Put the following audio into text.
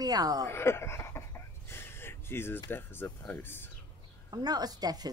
Me up. She's as deaf as a post. I'm not as deaf as.